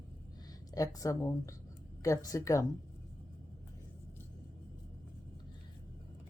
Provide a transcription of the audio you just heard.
1 চামচ ক্যাপসিকাম।